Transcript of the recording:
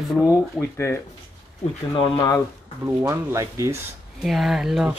Blue with the normal blue one like this. Yeah, I love.